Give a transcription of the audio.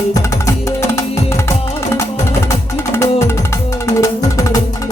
ചിറയിൽ പാദം നനയ്ക്കുമ്പോൾ.